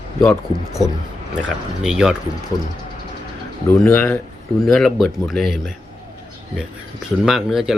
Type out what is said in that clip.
ยอดขุนพลนะครับในยอดขุนพล ดูเนื้อระเบิดหมดเลยเห็นไหม เนี่ยส่วนมากเนื้อจะ